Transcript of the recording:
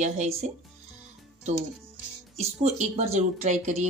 है इसे, तो इसको एक बार ज़रूर ट्राई करिए।